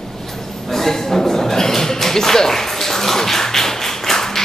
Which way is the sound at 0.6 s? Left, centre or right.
Centre.